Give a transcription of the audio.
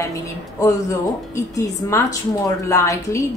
Family, although it is much more likely.